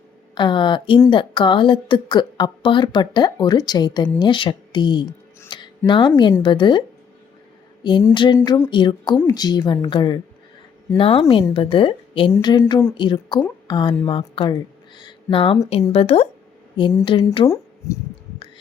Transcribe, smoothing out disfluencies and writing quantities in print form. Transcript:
இந்த காலத்துக்கு அப்பாற்பட்ட ஒரு சைத்தன்ய சக்தி. நாம் என்பது என்றென்றும் இருக்கும் ஜீவன்கள். நாம் என்பது என்றென்றும் இருக்கும் ஆன்மாக்கள். நாம் என்பது என்றென்றும்.